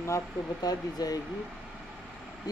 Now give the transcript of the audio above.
आपको बता दी जाएगी।